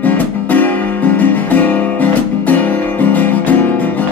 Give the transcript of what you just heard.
(no speech)